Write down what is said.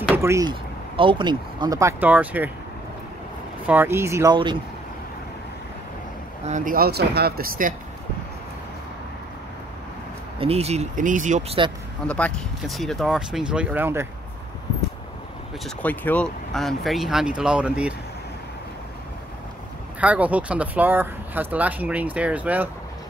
Degree opening on the back doors here for easy loading, and they also have the step, an easy up step on the back. You can see the door swings right around there, which is quite cool and very handy to load indeed. Cargo hooks on the floor, has the lashing rings there as well.